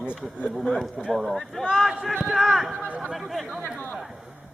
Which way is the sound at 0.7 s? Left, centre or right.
Centre.